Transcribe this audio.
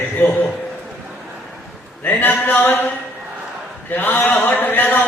ઓહો, નહીં નાખતા હોય કે આ હટ વહેલા.